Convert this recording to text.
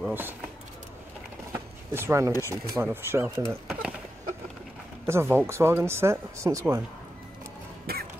Wheels. It's random shit you can find off a shelf, isn't it? There's a Volkswagen set? Since when?